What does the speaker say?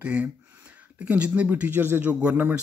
हैं। लेकिन जितने भी टीचर्स हैं जो गवर्नमेंट।